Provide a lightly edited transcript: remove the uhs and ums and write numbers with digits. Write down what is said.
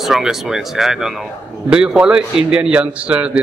Strongest wins. Yeah, I don't know. Do you follow Indian youngsters?